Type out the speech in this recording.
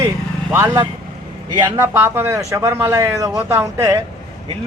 వాళ్ళకు ఈ అన్న పాప శబరిమల ఏదో పోతా ఉంటే ఇల్లు.